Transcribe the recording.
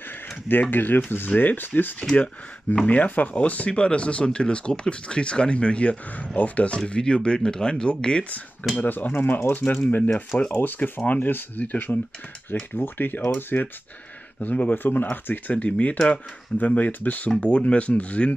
Der Griff selbst ist hier mehrfach ausziehbar. Das ist so ein Teleskopgriff. Jetzt kriege ich es gar nicht mehr hier auf das Videobild mit rein. So geht's. Können wir das auch nochmal ausmessen, wenn der voll ausgefahren ist. Sieht ja schon recht wuchtig aus jetzt. Da sind wir bei 85 cm. Und wenn wir jetzt bis zum Boden messen, sind